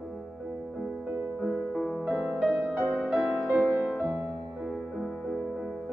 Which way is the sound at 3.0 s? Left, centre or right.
Centre.